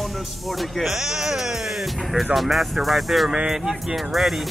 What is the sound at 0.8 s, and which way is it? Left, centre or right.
Speech, centre.